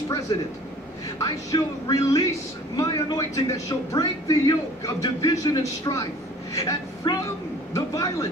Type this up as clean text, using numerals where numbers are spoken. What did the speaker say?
President. I shall release my anointing that shall break the yoke of division and strife. And from the violence.